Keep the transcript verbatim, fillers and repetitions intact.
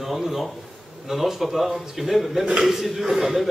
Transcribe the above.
Non, non, non. Non, non, je crois pas, hein, parce que même, même E C deux, enfin même.